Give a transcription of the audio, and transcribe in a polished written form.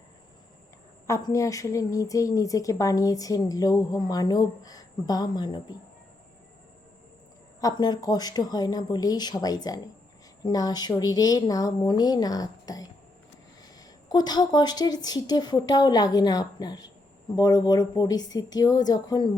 আপনি আসলে নিজেই নিজেকে বানিয়েছেন লৌহ মানব বা মানবী। আপনার কষ্ট হয় না বলেই সবাই জানে, না শরীরে, না মনে, না আত্মায়। কোথাও কষ্টের ছিটে ফোটাও লাগে না আপনার। বড় বড় পরিস্থিতিও যখন।